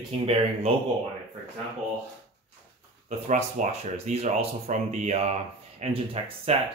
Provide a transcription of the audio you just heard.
King Bearing logo on it. For example, the thrust washers. These are also from the Enginetech set.